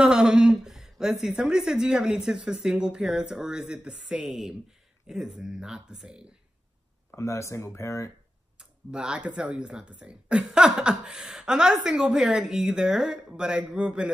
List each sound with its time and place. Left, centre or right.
0.0 s a woman's voice: centre
7.2 s speech: left
8.5 s speech: centre